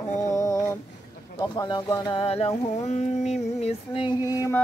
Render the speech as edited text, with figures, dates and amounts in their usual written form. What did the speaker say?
وخلقنا لهم من مثله.